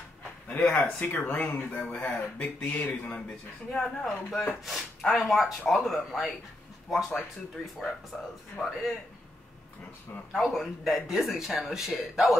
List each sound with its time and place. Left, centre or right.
0.7 s speech: left
3.7 s speech: centre
10.3 s speech: centre